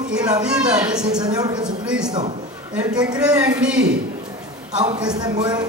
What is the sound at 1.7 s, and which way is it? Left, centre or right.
Speech, centre.